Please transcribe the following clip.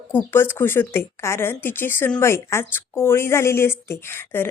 खूपच खुश होते, कारण तिची सुनबाई आज कोळी झालेली असते. तर.